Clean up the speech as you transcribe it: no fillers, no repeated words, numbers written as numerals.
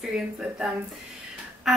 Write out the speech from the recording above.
Experience with them.